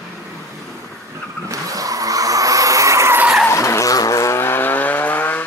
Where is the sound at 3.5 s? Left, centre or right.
Left.